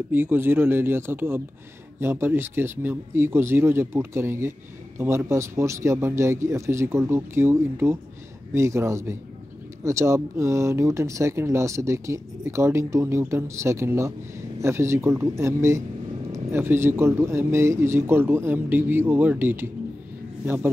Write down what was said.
ई को ज़ीरो ले लिया था, तो अब यहाँ पर इस केस में हम ई को ज़ीरो जब पुट करेंगे तो हमारे पास फोर्स क्या बन जाएगी, F is equal to Q into V cross B। अच्छा, अब Newton second law से देखिए, according to Newton second law F is equal to ma, F is equal to ma is equal to m dv over dt। यहाँ पर।